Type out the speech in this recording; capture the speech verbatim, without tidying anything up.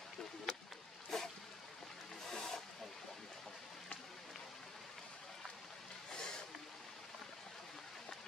ចូលរៀនហើយក្រោមនេះ។